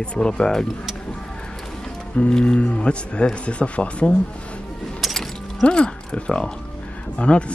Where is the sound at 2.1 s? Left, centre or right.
Left.